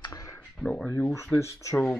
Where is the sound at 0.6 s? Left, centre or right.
Centre.